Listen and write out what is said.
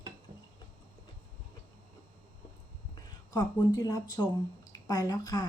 ขอบคุณที่รับชมไปแล้วค่ะ